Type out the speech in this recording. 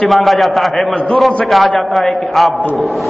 मांगा जाता है, मजदूरों से कहा जाता है कि आप दो।